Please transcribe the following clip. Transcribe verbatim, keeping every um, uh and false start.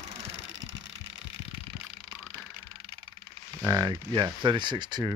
Uh, yeah, thirty-six two.